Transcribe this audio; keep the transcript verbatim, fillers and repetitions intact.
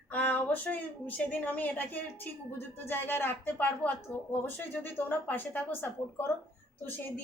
অবশ্যই সেদিন আমি এটাকে ঠিক উপযুক্ত জায়গায় রাখতে পারবো। আর তো অবশ্যই যদি তোমরা পাশে থাকো, সাপোর্ট করো, তো সেই।